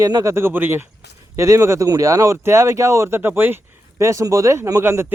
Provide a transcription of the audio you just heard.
என்ன கற்றுக்க போகிறீங்க? எதையுமே கற்றுக்க முடியாது. ஆனால் ஒரு தேவைக்காக ஒருத்தர்கிட்ட போய் பேசும்போது நமக்கு அந்த